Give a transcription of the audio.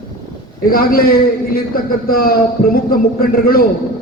ಈಗಾಗಲೇ ಇಲ್ಲಿರ್ತಕ್ಕಂಥ ಪ್ರಮುಖ ಮುಖಂಡರುಗಳು.